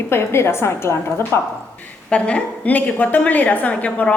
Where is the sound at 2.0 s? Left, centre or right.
Centre.